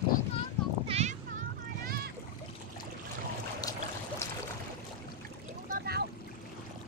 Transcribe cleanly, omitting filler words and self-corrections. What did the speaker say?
Còn 8 con thôi đó. Con đâu?